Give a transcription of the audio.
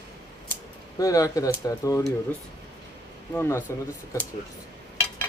Böyle arkadaşlar doğruyoruz. Ondan sonra da su katıyoruz.